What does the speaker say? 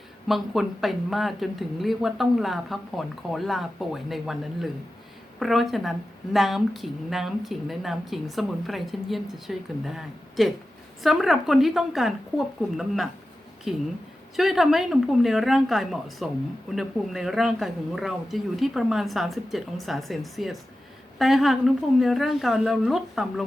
บางคนเป็นมากจนถึงเรียกว่าต้องลาพักผ่อนขอลาป่วยในวันนั้นเลย เพราะฉะนั้นน้ำขิงน้ำขิงและน้ำขิงสมุนไพรชั้นเยี่ยมจะช่วยคุณได้ 7. สำหรับคนที่ต้องการควบคุมน้ำหนัก ขิง ช่วยทำให้อุณหภูมิในร่างกายเหมาะสม อุณหภูมิในร่างกายของเราจะอยู่ที่ประมาณ 37 องศาเซลเซียส แต่หากอุณหภูมิในร่างกายเราลดต่ำลง